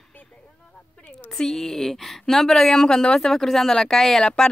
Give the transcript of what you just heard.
Sí, no, pero digamos cuando vos te vas cruzando la calle a la par.